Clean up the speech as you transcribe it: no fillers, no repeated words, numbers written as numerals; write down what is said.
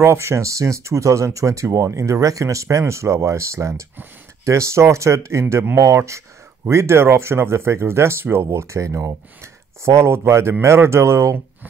Eruptions since 2021 in the Reykjanes Peninsula of Iceland. They started in the March with the eruption of the Fagradalsfjall volcano, followed by the Meradalir,